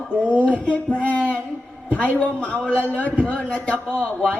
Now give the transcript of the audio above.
กู ไอ้แผนไทยว่าเมาแล้วเลอะเทอะนะจะบอกไว้